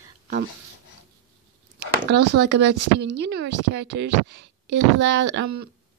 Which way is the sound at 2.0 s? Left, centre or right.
Right.